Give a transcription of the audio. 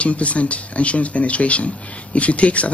15% insurance penetration. If you take South